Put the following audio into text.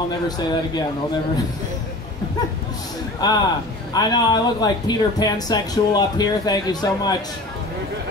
I'll never say that again. I'll never. I know I look like Peter Pansexual up here. Thank you so much.